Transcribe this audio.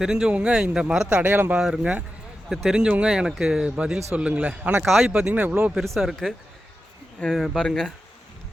தெரிஞ்சவங்க இந்த மரத்தை அடையாளம் பாருங்க. இது தெரிஞ்சவங்க எனக்கு பதில் சொல்லுங்களேன். ஆனால் காய் பார்த்திங்கன்னா எவ்வளோ பெருசாக இருக்குது பாருங்கள்.